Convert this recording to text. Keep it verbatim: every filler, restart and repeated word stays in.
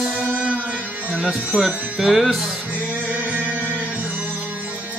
And let's put this.